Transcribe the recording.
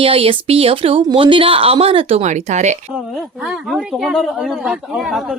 SP ಅವರು ಮುಂದಿನ ಅಮಾನತು ಮಾಡಿದ್ದಾರೆ. ಇವ್ರು ತಗೊಂಡವ್ರು, ಇವ್ರ.